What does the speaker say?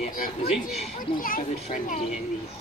At the zoo. My feathered friend here, the